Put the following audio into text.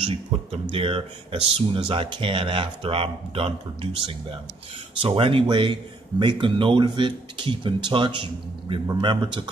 Put them there as soon as I can after I'm done producing them. So anyway, make a note of it, keep in touch, remember to